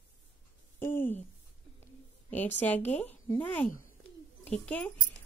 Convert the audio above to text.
8, 8 से आगे 9, ठीक है।